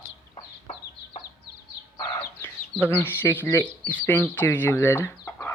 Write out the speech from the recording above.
Bakın şu şekilde ispenç civcivleri.